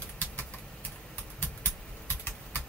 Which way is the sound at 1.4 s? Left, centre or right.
Left.